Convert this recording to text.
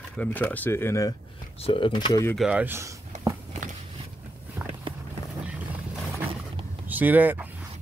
Let me try to sit in there so I can show you guys. See that?